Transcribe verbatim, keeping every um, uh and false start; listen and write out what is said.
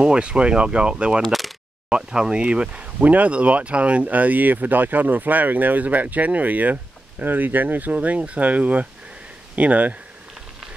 Always swearing I'll go up there one day, right time of the year, but we know that the right time of the year for Dichondra flowering now is about January, yeah, early January sort of thing. So, uh, you know.